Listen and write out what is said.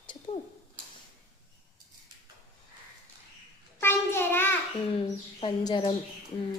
చెప్పు. పంజర. పంజరం.